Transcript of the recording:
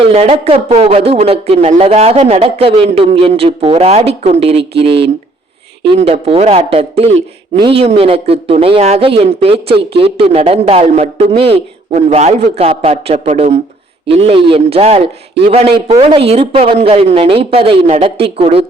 நடக்கப் போவது உனக்கு நல்லதாக நடக்க வேண்டும் என்று போராடிக் கொண்டிருக்கிறேன். இந்த போராட்டத்தில் நீயும் எனக்கு துணையாக என் பேச்சை கேட்டு நடந்தால் மட்டுமே உன் வாழ்வு காப்பாற்றப்படும். இல்லை என்றால் இவனைப் போல இருப்பவன்கள் நினைப்பதை நடத்தி.